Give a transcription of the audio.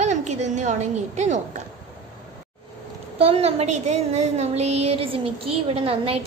അപ്പോൾ നമുക്കിതൊന്ന് ഉണങ്ങിയിട്ട് നോക്കാം. അപ്പം നമ്മുടെ ഇത് ഇന്ന് നമ്മൾ ഈ ഒരു ജിമിക്കി ഇവിടെ നന്നായിട്ട്